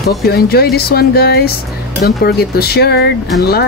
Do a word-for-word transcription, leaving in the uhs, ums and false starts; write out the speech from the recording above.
Hope you enjoy this one, guys. Don't forget to share and like.